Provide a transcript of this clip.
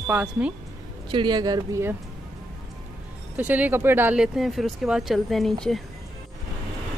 पास में चिड़ियाघर भी है। तो चलिए कपड़े डाल लेते हैं, फिर उसके बाद चलते हैं नीचे।